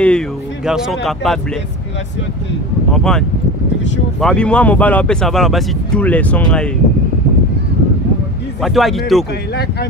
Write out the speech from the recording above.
Yo garçon capable, comprendre? Babi mwa mobali apesa bana basi tous les sons ngai bato ya kitoko.